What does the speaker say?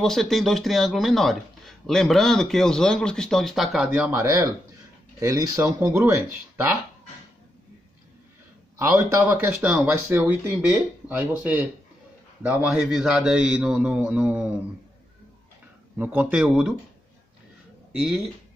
Você tem dois triângulos menores. Lembrando que os ângulos que estão destacados em amarelo, eles são congruentes, tá? A oitava questão vai ser o item B. Aí você dá uma revisada aí no conteúdo. E